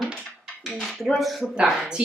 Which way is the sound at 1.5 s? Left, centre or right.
Centre.